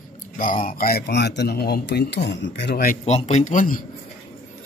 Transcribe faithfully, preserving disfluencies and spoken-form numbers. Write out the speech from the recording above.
Baka kaya pa nga ito ng one point two, pero kahit one point one.